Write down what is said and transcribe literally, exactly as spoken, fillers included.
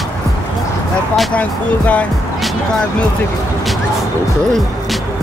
That's five times bullseye, two times meal ticket. Okay.